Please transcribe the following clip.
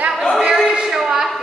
That was very show-off.